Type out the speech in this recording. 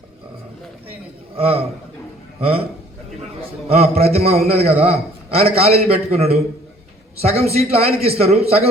ప్రతిమ ఉన్నది కదా, ఆయన కాలేజీ పెట్టుకున్నాడు. సగం సీట్లు ఆయనకి ఇస్తారు, సగం.